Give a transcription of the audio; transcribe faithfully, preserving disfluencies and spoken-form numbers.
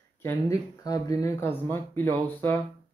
Kendi kabrini kazmak bile olsa.